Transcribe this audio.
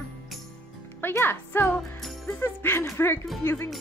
But yeah, so this has been a very confusing